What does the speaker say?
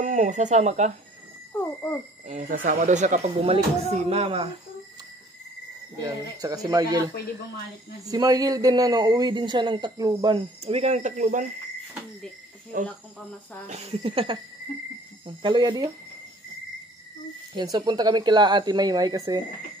Mo, sasama ka? Oo. Sasama daw siya kapag bumalik si Mama. Yan, tsaka si Mariel. Pwede bumalik na Si Mariel din ano, uwi din siya ng Tacloban. Uwi ka ng Tacloban? Hindi. Kasi wala akong pamasahe. Kaloya diyo. Yan, so punta kami kila Ate Maymay kasi.